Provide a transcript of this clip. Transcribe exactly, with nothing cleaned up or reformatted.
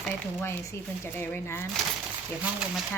ใส่ถุงไว้สิเพิ่นจะได้ไว้นาน เดี๋ยวห้องลงมาท